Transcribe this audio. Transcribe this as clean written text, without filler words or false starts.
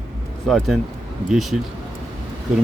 Zaten yeşil.